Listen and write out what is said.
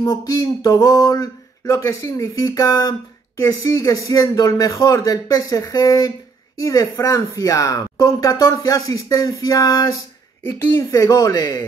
15º gol, lo que significa que sigue siendo el mejor del PSG y de Francia, con 14 asistencias y 15 goles.